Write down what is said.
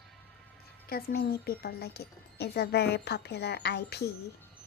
Because many people like it. It's a very popular IP.